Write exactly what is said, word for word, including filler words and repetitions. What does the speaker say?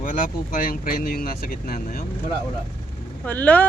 Wala po kayang preno yung nasa gitna na yun. Wala, wala. Hala!